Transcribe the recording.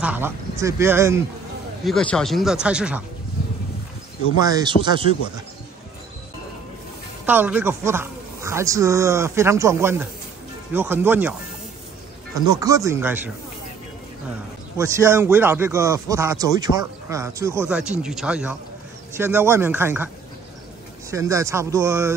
塔了，这边一个小型的菜市场，有卖蔬菜水果的。到了这个佛塔，还是非常壮观的，有很多鸟，很多鸽子应该是。我先围绕这个佛塔走一圈儿啊，最后再进去瞧一瞧。先在外面看一看，现在差不多。